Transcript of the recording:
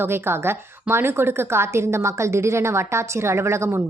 தொகைக்காக மனு கொடுக்க காத்திருந்த மக்கள் திடீரென வட்டாட்சியர் அலுவலகம் முன்பு.